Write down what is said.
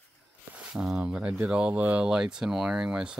But I did all the lights and wiring myself.